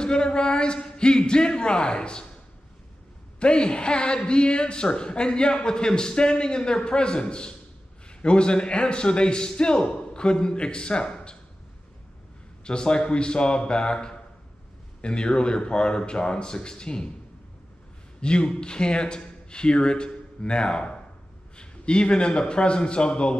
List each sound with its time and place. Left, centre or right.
0.0 s speech: left
3.3 s a man's voice: left
12.6 s a man's voice: left
18.2 s a man's voice: left